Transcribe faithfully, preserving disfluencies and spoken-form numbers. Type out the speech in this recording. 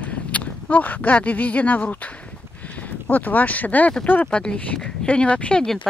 Ох, гады, везде наврут. Вот ваши, да, это тоже подлещик. Сегодня вообще один.